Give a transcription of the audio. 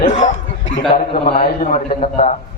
ಈ ಕಾರ್ಯಕ್ರಮ ಆಯೋಜನೆ ಮಾಡಿರ್ತಕ್ಕಂಥ.